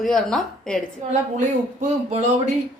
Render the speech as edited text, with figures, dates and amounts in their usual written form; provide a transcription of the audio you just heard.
പുതിയ ഒരെണ്ണം മേടിച്ചു. ഉള്ള പുളി, ഉപ്പ്, മുളക് പൊടി.